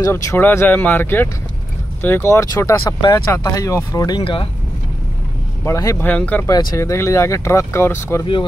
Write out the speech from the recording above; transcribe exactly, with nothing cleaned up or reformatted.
जब छोड़ा जाए मार्केट तो एक और छोटा सा पैच आता है ये ऑफ रोडिंग का, बड़ा ही भयंकर पैच है। ये देख लीजिए आगे ट्रक का और स्कॉर्पियो।